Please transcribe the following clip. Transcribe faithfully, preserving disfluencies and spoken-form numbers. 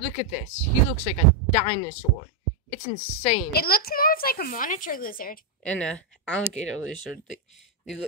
Look at this. He looks like a dinosaur. It's insane. It looks more of like a monitor lizard. And a alligator lizard. They, they look.